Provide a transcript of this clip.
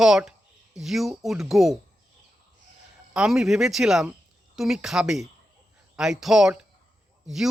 Thought you would go. আমি ভেবেছিলাম তুমি খাবে। I thought you.